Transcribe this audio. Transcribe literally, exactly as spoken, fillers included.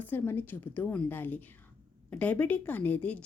అవసరమని చెబుతూ ఉండాలి. డయాబెటిక్ అనేది.